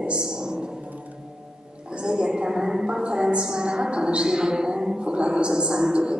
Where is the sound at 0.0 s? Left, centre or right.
Right.